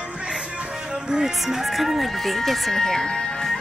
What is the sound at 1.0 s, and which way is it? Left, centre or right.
Music, centre.